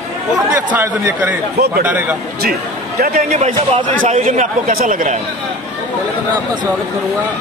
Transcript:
और भी अच्छा आयोजन ये करें बहुत भंडारे का। जी, क्या कहेंगे भाई साहब, आज इस आयोजन में आपको कैसा लग रहा है? पहले तो मैं आपका स्वागत करूंगा।